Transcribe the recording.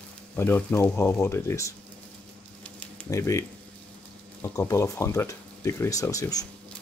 I don't know how hot it is. Maybe a couple of hundred degrees Celsius.